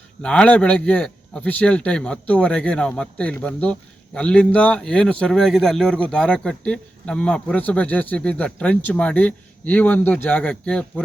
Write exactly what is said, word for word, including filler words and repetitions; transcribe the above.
ನಾಳೆ ಬೆಳಗ್ಗೆ official time ಹತ್ತುವರೆಗೆ ನಾವು ಮತ್ತೆ ಇಲ್ಲಿ ಬಂದು ಅಲ್ಲಿಂದ ಏನು ಸರ್ವೆ ಆಗಿದೆ ಅಲ್ಲಿವರೆಗೂ ದಾರ ಕಟ್ಟಿ ನಮ್ಮ ಪುರಸಭೆ ಜೆ ಸಿ ಬಿಯಿಂದ ಟ್ರೆಂಚ್ ಮಾಡಿ ಈ ಒಂದು ಜಾಗಕ್ಕೆ ಪುರ.